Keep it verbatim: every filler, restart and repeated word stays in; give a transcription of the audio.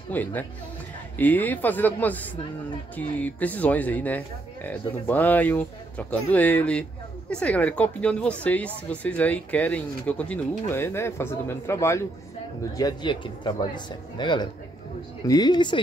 Com ele, né? E fazendo algumas hum, que precisões aí, né? É, dando banho, trocando ele. Isso aí, galera. Qual a opinião de vocês? Se vocês aí querem que eu continue, né? Fazendo o mesmo trabalho no dia a dia, aquele trabalho de sempre, né, galera? E é isso aí.